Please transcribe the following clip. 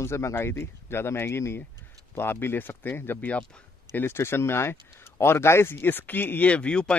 से मंगाई थी, ज़्यादा महंगी नहीं है, तो आप भी ले सकते हैं जब भी आप हिल स्टेशन में आएँ। और गाइस इसकी ये व्यू पॉइंट।